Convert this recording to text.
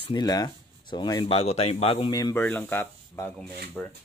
Nila. So ngayon bago tayo, bagong member lang kap, bagong member.